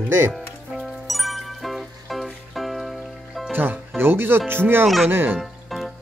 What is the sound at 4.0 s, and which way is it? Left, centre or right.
Speech, right.